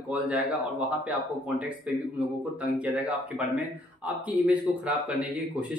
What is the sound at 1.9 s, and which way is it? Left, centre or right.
A man's voice, centre.